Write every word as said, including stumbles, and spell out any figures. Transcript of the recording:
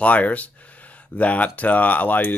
Pliers that uh, allow you to